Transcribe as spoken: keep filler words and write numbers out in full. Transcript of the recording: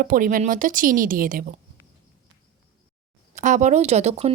পরিমাণ মতো চিনি দিয়ে দেব। আবারও যতক্ষণ।